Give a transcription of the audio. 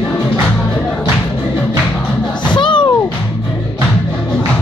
So.